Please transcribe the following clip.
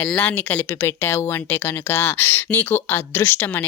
బెల్లాన్ని కలిపి పెట్టావు అంటే కనుక నీకు అదృష్టం అనేది.